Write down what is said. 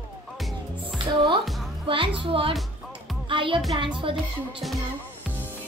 So, Vansh, what are your plans for the future now?